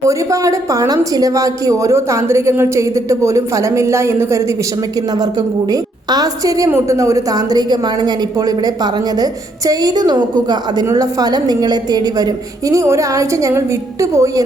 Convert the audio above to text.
ഒരുപാട് പണം ചിലവാക്കി ഓരോ താന്ത്രികങ്ങൾ ചെയ്തിട്ട് പോലും ഫലമില്ല എന്ന് കരുതി വിഷമിക്കുന്നവർക്കും കൂടി ആശ്ചര്യമൂട്ടുന്ന ഒരു താന്ത്രികമാണ് ഞാൻ ഇപ്പോൾ ഇവിടെ പറഞ്ഞത്. ചെയ്തു നോക്കുക, അതിനുള്ള ഫലം നിങ്ങളെ തേടി വരും. ഇനി ഒരാഴ്ച ഞങ്ങൾ വിട്ടുപോയി.